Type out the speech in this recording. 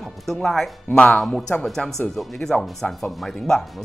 Học của tương lai ấy, mà 100% sử dụng những cái dòng sản phẩm máy tính bảng nó.